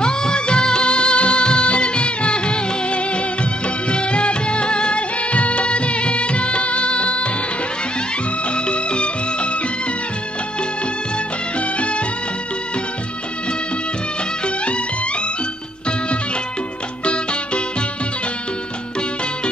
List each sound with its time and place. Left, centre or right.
0.0 s music: left
3.9 s music of bollywood: left
5.3 s music of bollywood: left
8.6 s music: left
17.0 s music: left